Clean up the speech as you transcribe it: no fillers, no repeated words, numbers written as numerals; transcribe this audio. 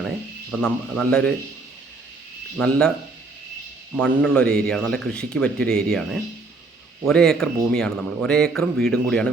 അപ്പം നല്ല മണ്ണുള്ളൊരു ഏരിയ ആണ്, നല്ല കൃഷിക്ക് പറ്റിയൊരു ഏരിയ ആണ്. 1 ഏക്കർ ഭൂമിയാണ് നമ്മൾ, 1 ഏക്കറും വീടും കൂടിയാണ്.